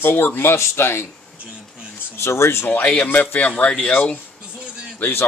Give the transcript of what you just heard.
Ford Mustang. It's original AM/FM radio. These